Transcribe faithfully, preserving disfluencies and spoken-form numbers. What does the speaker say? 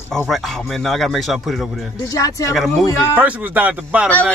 Oh, right. Oh, man, no, I gotta make sure I put it over there. Did y'all tell them who I gotta move it. we are? First it was down at the bottom. Now